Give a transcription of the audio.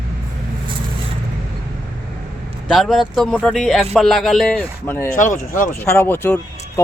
Gerbera তো মোটামুটি একবার লাগালে মানে সারা বছর, সারা বছর। সারা বছর।